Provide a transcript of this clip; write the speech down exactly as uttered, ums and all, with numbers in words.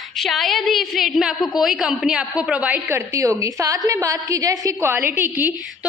शायद ही इस रेट में आपको कोई कंपनी आपको प्रोवाइड करती होगी। साथ में बात की जाए इसकी क्वालिटी की तो।